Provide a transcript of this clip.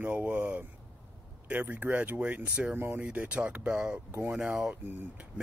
Every graduating ceremony, they talk about going out and